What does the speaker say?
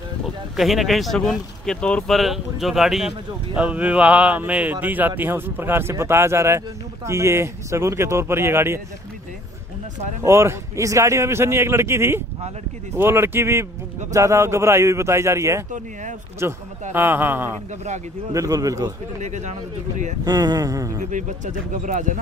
कहीं ना कहीं शगुन के तौर पर जो गाड़ी विवाह में दी जाती है, उस प्रकार से बताया जा रहा है कि ये शगुन के तौर पर ये गाड़ी है। और इस गाड़ी में भी सन्नी एक लड़की थी। हाँ, लड़की थी। वो लड़की भी ज्यादा घबराई हुई बताई जा रही है। तो नहीं है उसको। जो हाँ, घबरा गई थी। बिल्कुल बिल्कुल। हॉस्पिटल लेके जाना तो जरूरी है, क्योंकि भाई बच्चा जब घबरा जाए ना।